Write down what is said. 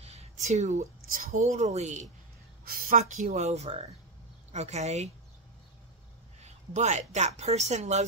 To totally fuck you over, okay? But that person loves